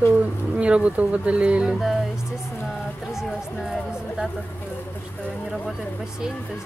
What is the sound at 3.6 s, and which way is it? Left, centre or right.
Speech, centre.